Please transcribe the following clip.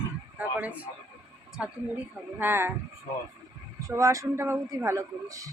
তারপরে ছাতু মুড়ি খাবো। হ্যাঁ, শোভাসনটা বাবু তুই ভালো করিস।